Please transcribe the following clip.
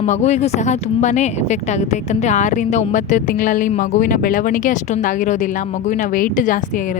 ಮಗುವಿಗೂ ಸಹ ತುಂಬಾ ಎಫೆಕ್ಟ್ ಆಗುತ್ತೆ. ಯಾಕಂದರೆ 6ರಿಂದ 9 ತಿಂಗಳಲ್ಲಿ ಮಗುವಿನ ಬೆಳವಣಿಗೆ ಅಷ್ಟೊಂದು ಆಗಿರೋದಿಲ್ಲ, ಮಗುವಿನ ವೆಯ್ಟ್ ಜಾಸ್ತಿ ಆಗಿರುತ್ತೆ.